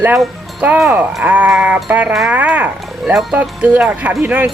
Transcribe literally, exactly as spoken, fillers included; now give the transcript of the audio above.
แล้วก็อ่าปลาร้าแล้วก็เกลือค่ะพี่น้อง